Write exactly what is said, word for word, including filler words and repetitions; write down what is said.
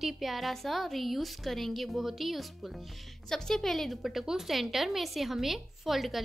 ही प्यारा सा रीयूज करेंगे, बहुत ही यूजफुल। सबसे पहले दुपट्टे को सेंटर में से हमें फोल्ड कर।